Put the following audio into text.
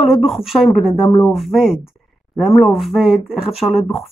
להיות בחופשה אם בן אדם לא עובד? בן אדם לא עובד, איך אפשר להיות בחופשה?